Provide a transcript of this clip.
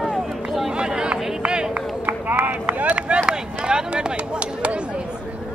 There's only one out. We are the Red Wings. We are the Red Wings.